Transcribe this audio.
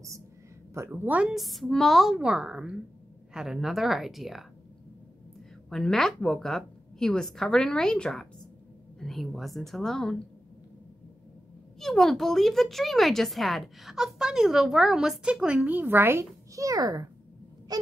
But one small worm had another idea. When Mac woke up, he was covered in raindrops, and he wasn't alone. You won't believe the dream I just had. A funny little worm was tickling me right here. And